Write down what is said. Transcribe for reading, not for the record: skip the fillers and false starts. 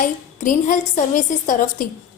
Green health services તરફથી.